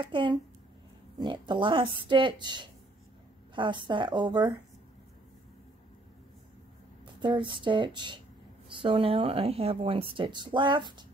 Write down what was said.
Second, knit the last stitch, pass that over the third stitch. So now I have one stitch left.